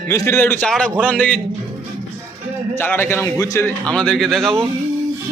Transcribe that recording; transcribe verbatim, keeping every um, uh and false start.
মিস্ত্রিদের একটু চাকাটা ঘোরান দেখি, চাকাটা কেরম ঘুরছে আপনাদেরকে দেখাবো।